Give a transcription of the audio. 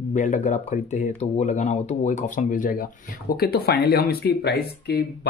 Belt अगर आप खरीदते हैं तो वो लगाना हो तो वो एक ऑप्शन मिल जाएगा। ओके, तो फाइनली हम इसकी प्राइस के